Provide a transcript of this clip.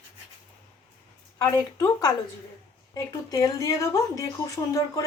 আর একটু কালো জিরে। একটু তেল দিয়ে দেবো, দিয়ে খুব সুন্দর করে।